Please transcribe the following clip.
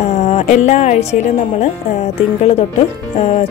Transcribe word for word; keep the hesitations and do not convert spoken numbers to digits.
എല്ലാ ആഴ്ചയിലും നമ്മൾ തിങ്കൾ തൊട്ട്